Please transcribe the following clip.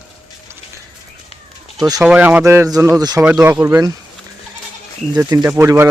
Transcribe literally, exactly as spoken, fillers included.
তো সবাই আমাদের জন্য সবাই দোয়া করবেন যে তিনটা পরিবার।